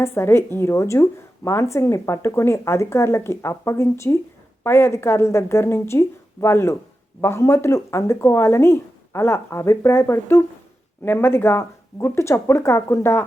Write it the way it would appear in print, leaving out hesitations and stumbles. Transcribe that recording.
సరే ఈరోజు మాన్సింగ్ని పట్టుకొని అధికారులకి అప్పగించి పై అధికారుల దగ్గర నుంచి వాళ్ళు బహుమతులు అందుకోవాలని అలా అభిప్రాయపడుతూ నెమ్మదిగా గుట్టు చప్పుడు కాకుండా.